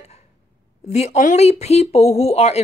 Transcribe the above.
The only people who are in